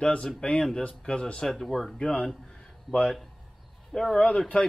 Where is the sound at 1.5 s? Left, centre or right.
Centre.